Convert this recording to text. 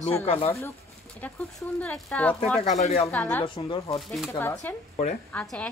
Blue colour. Blue, এটা খুব সুন্দর একটা প্রত্যেকটা কালারই আলহামদুলিল্লাহ সুন্দর, hot pink colour করে। আচ্ছা।